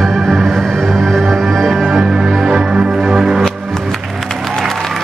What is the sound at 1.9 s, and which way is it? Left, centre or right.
Music, right.